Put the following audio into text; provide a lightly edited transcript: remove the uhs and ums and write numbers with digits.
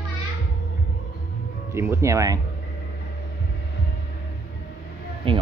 Chim quýt nha bạn.